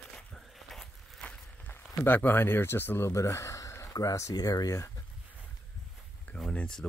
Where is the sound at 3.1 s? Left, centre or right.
Left.